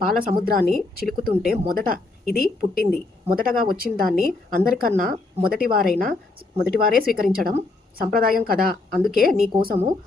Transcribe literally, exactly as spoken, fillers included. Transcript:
పాల సముద్రాన్ని చిలుకుతుంటే మొదట ఇది పుట్టింది. మొదటగా వచ్చిందాన్ని అందరికన్నా మొదటివారైన మొదటివారే స్వీకరించడం సంప్రదాయం కదా. అందుకే నీ కోసము.